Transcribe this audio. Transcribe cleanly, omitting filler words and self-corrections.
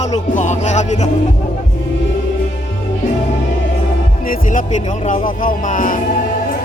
ลูกกอกแล้วครับพี่น้อง นี่ศิลปินของเราก็เข้ามา